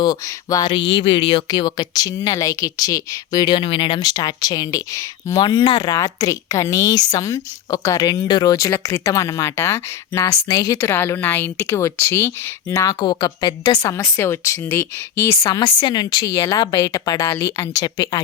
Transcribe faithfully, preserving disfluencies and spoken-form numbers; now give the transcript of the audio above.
వారు ఈ వీడియోకి ఒక చిన్న లైక్ ఇచ్చి వీడియోను వినడం స్టార్ట్ చేయండి. మొన్న రాత్రి కనీసం ఒక రెండు రోజుల క్రితం అన్నమాట, నా స్నేహితురాలు నా ఇంటికి వచ్చి నాకు ఒక పెద్ద సమస్య వచ్చింది, ఈ సమస్య నుంచి ఎలా బయటపడాలి అని చెప్పి.